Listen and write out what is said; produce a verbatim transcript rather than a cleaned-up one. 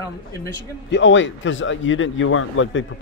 In Michigan? Oh wait, because you didn't, you weren't like big.